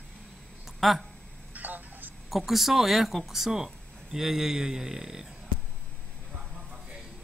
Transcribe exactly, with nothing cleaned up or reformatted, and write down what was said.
Ah, Kokuso ya, Kokuso. Iya iya iya iya iya. Iya.